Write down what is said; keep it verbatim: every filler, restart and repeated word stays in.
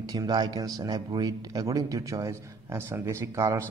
Themed icons and app grid according to your choice, and some basic colors.